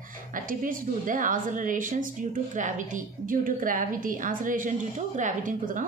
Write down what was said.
Attributes to the accelerations due to gravity, acceleration due to gravity கொடுத்துருக்காங்க.